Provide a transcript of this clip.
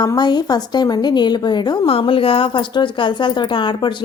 అమ్మాయి first time అండి నీళ్లు పోయడం. మామూలుగా ఫస్ట్ రోజు కలసాలతోటి ఆడపడుచులు.